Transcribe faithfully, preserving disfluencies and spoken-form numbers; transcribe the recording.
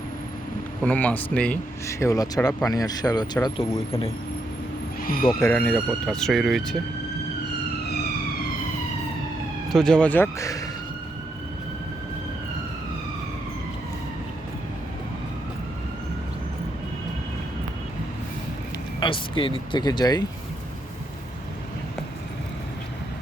কোনো মাছ নেই, শেওলা ছাড়া, পানি আর শেওলা ছাড়া। তবু এখানে বকেরা নিরাপদ আশ্রয় রয়েছে। তো যাওয়া যাক। আজকে এদিক থেকে যাই।